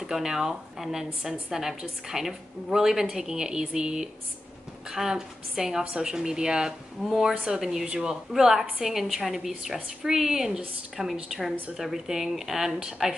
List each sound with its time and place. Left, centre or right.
0.0 s a woman's voice: centre